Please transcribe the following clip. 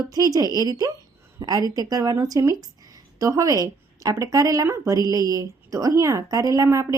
થઈ જાય એ રીતે આ રીતે કરવાનો છે મિક્સ. તો હવે આપણે કારેલામાં ભરી લઈએ. તો અહીંયા કારેલામાં આપણે